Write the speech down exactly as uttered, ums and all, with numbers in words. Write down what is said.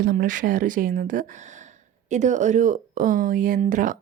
നമ്മൾ ഷെയർ ചെയ്യുന്നത്. ഇത് ഒരു യന്ത്ര.